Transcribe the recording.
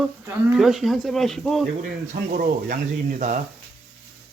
짠. 규아 씨 한잔 마시고. 개구리는 참고로 양식입니다.